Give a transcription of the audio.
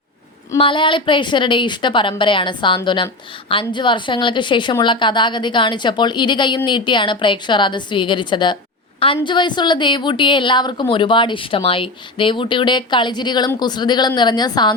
മലയാളി പ്രേക്ഷകരുടെ ഇഷ്ട പരമ്പരയാണ് സാന്ത്വനം. 5 വർഷങ്ങൾക്ക് ശേഷമുള്ള കഥാഗതി കാണിച്ചപ്പോൾ ഇരുകൈയും നീട്ടിയാണ് പ്രേക്ഷകർ അത് സ്വീകരിച്ചത്. 5 വയസ്സുള്ള ദേവൂട്ടിയെ എല്ലാവർക്കും ഒരുപാട് ഇഷ്ടമായി. ദേവൂട്ടിയുടെ കളിചിരികളും കുസൃതികളും നിറഞ്ഞ.